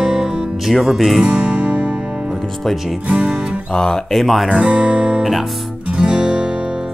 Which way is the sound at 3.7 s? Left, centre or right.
Centre.